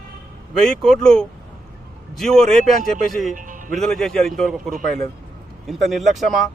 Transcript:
1000 కోట్లు జీవో రేపే అని చెప్పేసి విడుదల చేసి ఇంతవరకు ఒక్క రూపాయి లేదు. ఇంత నిర్లక్ష్యమా?